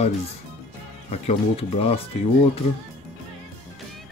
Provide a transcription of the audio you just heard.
Aqui, ó, no outro braço tem outra.